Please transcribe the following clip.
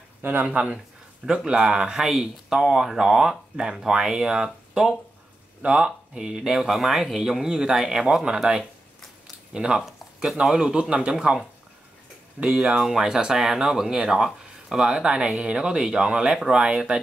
Nên âm thanh rất là hay, to, rõ, đàm thoại tốt. Đó, thì đeo thoải mái thì giống như tai AirPods mà đây. Nhìn nó hộp kết nối Bluetooth 5.0, đi ra ngoài xa xa nó vẫn nghe rõ. Và cái tai này thì nó có tùy chọn là left right, tay.